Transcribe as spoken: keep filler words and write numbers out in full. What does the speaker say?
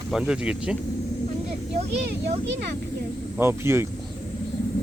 만져지겠지? 완전 여기 여기는 안 비어 있어. 어, 비어있고.